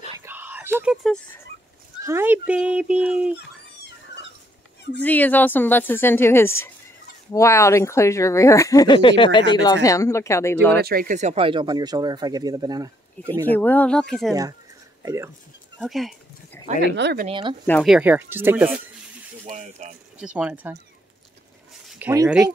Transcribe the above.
My gosh. Look at this. Hi, baby. Z is awesome. Lets us into his wild enclosure over here. The lemur They love him. Look how they love. Do you want to trade? Because he'll probably jump on your shoulder if I give you the banana. You think he will? Look at him. Yeah, I do. Okay. Okay, I got another banana. No, here, here. Just take this. One at a time. Just one at a time. Okay, ready?